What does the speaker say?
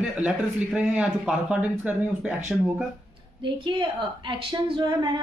Letters लिख रहे हैं या जो कॉरेस्पॉन्डेंस कर रहे हैं, उस पर एक्शन होगा? देखिए, एक्शन जो है, मैंने